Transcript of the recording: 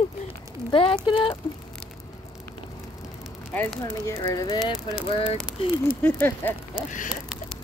Back it up. I just want to get rid of it, put it work.